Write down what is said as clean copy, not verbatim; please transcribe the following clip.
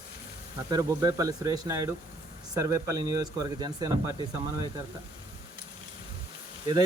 నా పేరు బొబ్బేపల్లి సురేష్ నాయుడు, సర్వేపల్లి నియోజకవర్గ జనసేన పార్టీ సమన్వయకర్త. ఏదైతే